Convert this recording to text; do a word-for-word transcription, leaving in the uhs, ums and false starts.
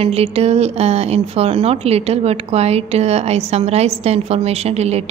And little uh, info, not little but quite uh, I summarized the information related.